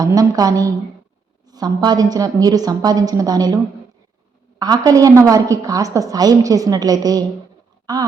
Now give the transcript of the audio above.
బంధం కానీ మీరు సంపాదించిన దానిలో ఆకలి అన్న వారికి కాస్త సాయం చేసినట్లయితే ఆ.